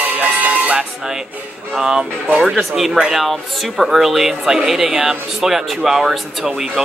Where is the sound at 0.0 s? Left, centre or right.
Right.